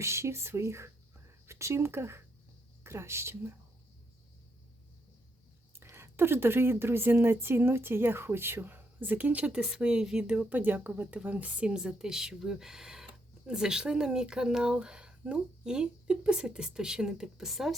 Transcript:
Душі, в своїх вчинках кращими. Тож, дорогі друзі, на цій ноті я хочу закінчити своє відео, подякувати вам всім за те, що ви зайшли на мій канал. Ну і підписуйтесь, хто ще не підписався.